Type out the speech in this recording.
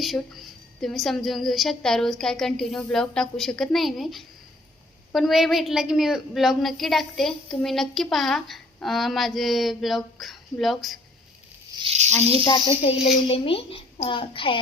Shoot. तुम्ही समजून घेऊ शकता. रोज काय कंटिन्यू ब्लॉग टाकू शकत नाही मी, पण वेळ भेटला की मी ब्लॉग नक्की टाकते. तुम्ही नक्की पहा माझे ब्लॉग्स. आणि इथं आता सईला दिले मी खायला.